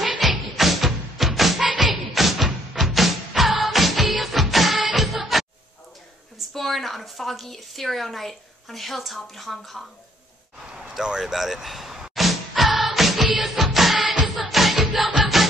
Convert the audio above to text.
Hey Mickey! Hey Mickey! Oh Mickey, you're so fine, you're so fine. I was born on a foggy, ethereal night on a hilltop in Hong Kong. Don't worry about it. Oh Mickey, you're so fine, you're so fine, you blow my mind.